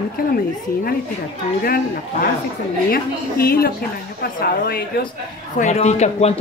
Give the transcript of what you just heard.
La medicina, literatura, la paz, economía y lo que el año pasado ellos fueron. Martica, ¿cuánto?